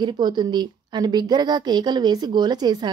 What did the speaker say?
ఎగిరిపోతుంది అని బిగ్గరగా కేకలు వేసి గోల చేశారు.